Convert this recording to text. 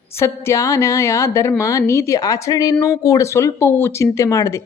ಸತ್ಯ, ನ್ಯಾಯ, ಧರ್ಮ, ನೀತಿ ಆಚರಣೆಯನ್ನೂ ಕೂಡ ಸ್ವಲ್ಪವೂ ಚಿಂತೆ ಮಾಡದೆ.